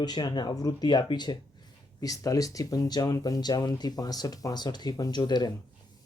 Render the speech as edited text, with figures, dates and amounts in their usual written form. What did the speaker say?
છે અને આવૃત્તિ આપી છે 45થી 55, 55થી 65, 65થી 75 એમ.